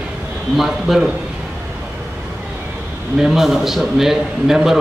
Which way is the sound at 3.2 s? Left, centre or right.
Centre.